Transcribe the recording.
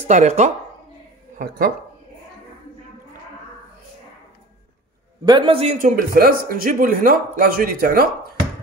الطريقة هكا. بعد ما زينتهم بال fraise نجيبوا لهنا la gelée تاعنا.